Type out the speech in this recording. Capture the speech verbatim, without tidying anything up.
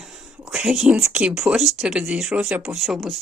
Український борщ розійшовся по всьому.